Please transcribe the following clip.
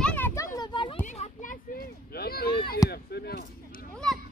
Attends que le ballon soit placé. Bien fait, Pierre, c'est bien.